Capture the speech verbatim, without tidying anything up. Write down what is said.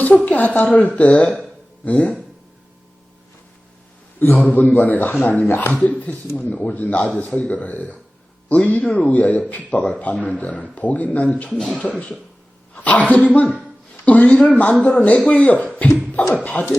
그것을 깨달을 때, 예? 여러분과 내가 하나님의 아들이 됐으면 오직 낮에 설교를 해요. 의를 위하여 핍박을 받는 자는 복이 있나니 천국 저리셔. 아들이면 의를 만들어내고 해요. 핍박을 받아야.